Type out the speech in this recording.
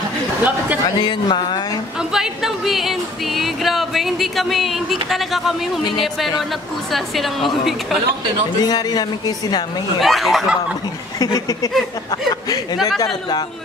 Ano yun, Mai? Ang bait ng BNT. Grabe, hindi talaga kami humingi pero nagkusa silang magbigay. Hindi nga rin namin kayo sinama eh. Kayo sumama eh. Hindi, charot lang.